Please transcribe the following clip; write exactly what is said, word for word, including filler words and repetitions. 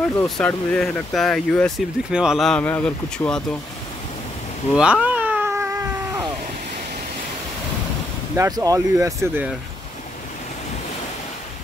तो उस साइड मुझे लगता है U S A भी दिखने वाला है हमें अगर कुछ हुआ तो। वाह, that's all U S A there.